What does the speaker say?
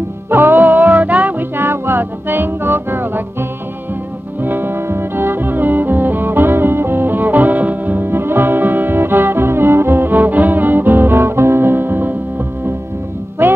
Lord, I wish I was a single girl again. When